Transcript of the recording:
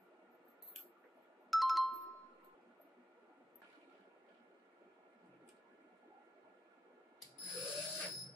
(no speech)